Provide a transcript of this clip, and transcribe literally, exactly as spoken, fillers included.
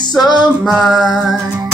Of mind.